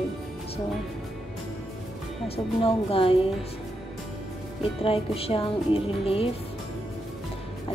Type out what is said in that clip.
So, as of now guys, i-try ko siyang i-relief.